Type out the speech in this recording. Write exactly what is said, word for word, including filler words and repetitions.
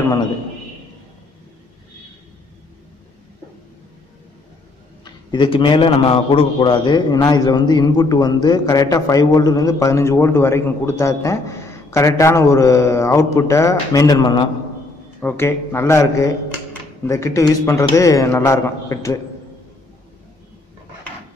பண்ணுது. இதுக்கு மேலே நம்ம கொடுக்கக்கூடாது. ஏன்னா இதில் வந்து இன்புட்டு வந்து கரெக்டாக ஃபைவ் வோல்ட்டுலேருந்து பதினஞ்சு வோல்ட்டு வரைக்கும் கொடுத்தா தான் கரெக்டான ஒரு அவுட்புட்டை மெயின்டைன் பண்ணும். ஓகே, நல்லா இருக்குது. இந்த கிட்டு யூஸ் பண்ணுறது நல்லாயிருக்கும். பெட்ரு.